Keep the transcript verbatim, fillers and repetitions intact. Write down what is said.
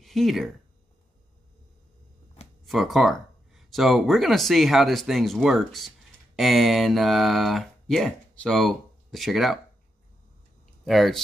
Heater for a car. So we're gonna see how this thing works, and uh, yeah, so let's check it out. All right.